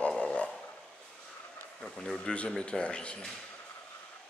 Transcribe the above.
Donc on est au deuxième étage ici.